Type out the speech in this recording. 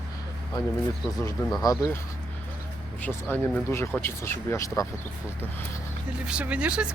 Аня мені це завжди нагадує. Щось Ані не дуже хочеться, щоб я штрафи тут платив. Ліпше мені щось.